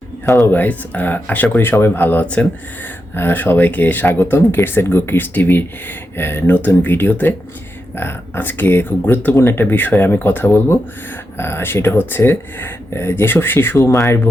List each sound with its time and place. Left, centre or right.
0.3 s speech: left
0.5 s speech: left
3.2 s speech: left
13.7 s speech: left